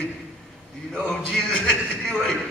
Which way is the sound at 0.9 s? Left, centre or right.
Left.